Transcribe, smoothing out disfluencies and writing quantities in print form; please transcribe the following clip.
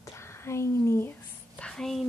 Tiniest, tiniest.